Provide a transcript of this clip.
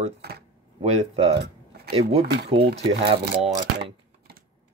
It would be cool to have them all, I think.